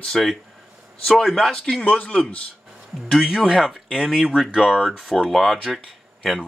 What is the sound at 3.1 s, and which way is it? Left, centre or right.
Speech, centre.